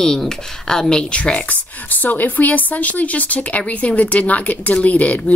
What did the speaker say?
Matrix. So if we essentially just took everything that did not get deleted, we